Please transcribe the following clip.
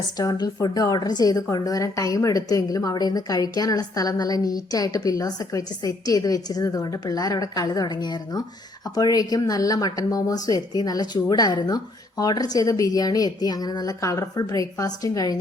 റെസ്റ്റോറൻറ്റിൽ food order ചെയ്ത് കൊണ്ടുവരാൻ ടൈം എടുത്തുവെങ്കിലും അവിടെ ഇരുന്ന് കഴിക്കാനുള്ള സ്ഥലം നല്ല നീറ്റായിട്ട് പില്ലോസൊക്കെ വെച്ച് സെറ്റ് ചെയ്ത് വെച്ചിരുന്നത് കൊണ്ട് പിള്ളേരവിടെ കളി തുടങ്ങിയായിരുന്നു. അപ്പോഴേക്കും നല്ല മട്ടൺ മോമോസും എത്തി. നല്ല ചൂടായിരുന്നു. ഓർഡർ ചെയ്ത ബിരിയാണി എത്തി. അങ്ങനെ നല്ല കളർഫുൾ ബ്രേക്ക്ഫാസ്റ്റും കഴിഞ്ഞ്.